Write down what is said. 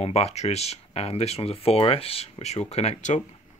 Batteries, and this one's a 4S, which will connect up.